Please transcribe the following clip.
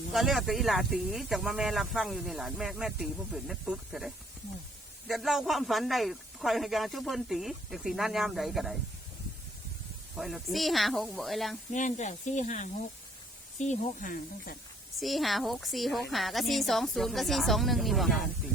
ก็เรียกแต่อีหลาตีจากมาแม่รับฟังอยู่นี่หล่ะแม่ตีผู้เป็นได้ปึกก็ได้ จะเล่าความฝันได้คอยให้ยาชุบเพิ่นตีจากสีนั่นยามใดก็ได้ คอยละตี 456บ่เอ้ยลัง แม่นจ้ะ456 465จังซั่น 456 465ก็420ก็421นี่บ่ ตี